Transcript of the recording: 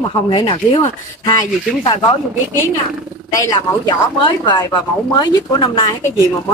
Mà không thể nào thiếu. Hai vì chúng ta gói vô giấy kiến. Đây là mẫu giỏ mới về và mẫu mới nhất của năm nay. Cái gì mà mới.